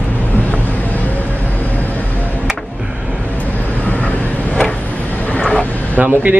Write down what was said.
Nah, mungkin